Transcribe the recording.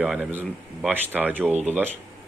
Hanemizin baş tacı oldular.